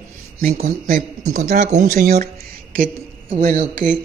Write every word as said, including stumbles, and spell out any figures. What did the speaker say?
Me, me encontraba con un señor que, bueno, que.